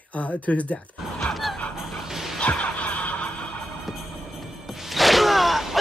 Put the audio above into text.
To his death.